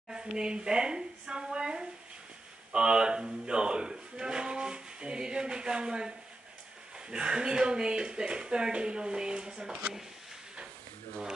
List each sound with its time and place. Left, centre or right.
0.1 s speech: centre